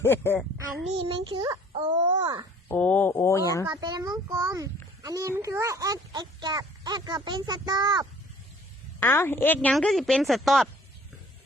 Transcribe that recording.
อันนี้มันคือ O โอ โอหยัง ก็เป็นวงกลม อันนี้มันคือ X X กับ X ก็เป็น stop เอา X หยังคือสิเป็น stop?